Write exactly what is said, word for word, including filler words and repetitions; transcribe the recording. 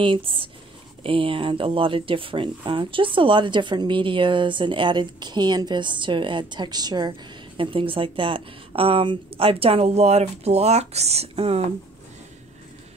Paints and a lot of different, uh, just a lot of different medias, and added canvas to add texture and things like that. Um, I've done a lot of blocks. Um,